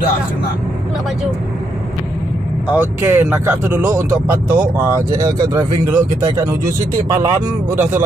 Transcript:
Dah kena. Kena baju. Okey, nakak tu dulu untuk part tu. JL kat driving dulu, kita akan menuju Siti Palan. Udah tu.